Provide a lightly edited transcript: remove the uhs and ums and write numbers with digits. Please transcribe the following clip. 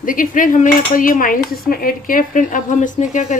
देखिए फ्रेंड, हमने यहाँ पर ये मायोनीज इसमें ऐड किया है। फ्रेंड अब हम इसमें क्या करेंगे,